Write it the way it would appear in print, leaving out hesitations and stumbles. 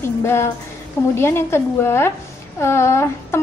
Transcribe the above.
Timbal. Kemudian yang kedua,